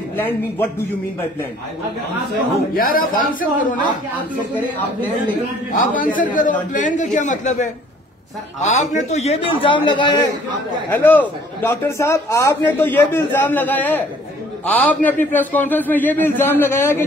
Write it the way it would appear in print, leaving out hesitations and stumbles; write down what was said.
Plan mean, what do you mean by plan? यार, आप answer करो ना। आंसर करें आप, प्लान नहीं। आप आंसर करो, प्लान का क्या मतलब है? आपने तो ये भी इल्जाम लगाया है, हेलो डॉक्टर साहब, आपने तो ये भी इल्जाम लगाया है, आपने अपनी प्रेस कॉन्फ्रेंस में ये भी इल्जाम लगाया है कि।